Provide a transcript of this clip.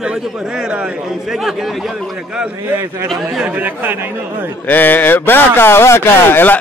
Alberto Ferrera, el señor que es de allá de Guayacán. Ve acá, ve acá.